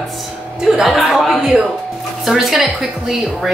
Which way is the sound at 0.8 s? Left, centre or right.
Centre.